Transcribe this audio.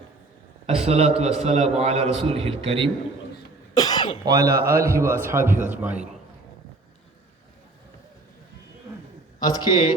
আসসালাতু ওয়াসসালামু আলা রাসূলিহিল কারীম ওয়া আলা আলিহি ওয়া আসহাবিহি আজমাইন। আজকে